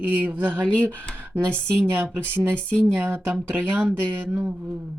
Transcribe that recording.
І взагалі насіння, про всі насіння, там троянди, ну.